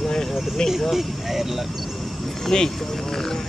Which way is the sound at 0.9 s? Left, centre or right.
Centre.